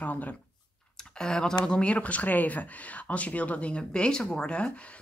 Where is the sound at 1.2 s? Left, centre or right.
Centre.